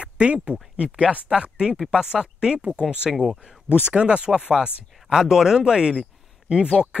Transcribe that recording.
tempo e gastar tempo e passar tempo com o Senhor, buscando a sua face, adorando a Ele, invocando.